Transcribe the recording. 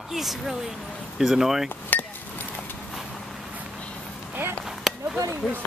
He's really annoying. He's annoying? Yeah. And nobody.